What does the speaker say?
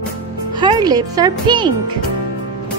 Her lips are pink.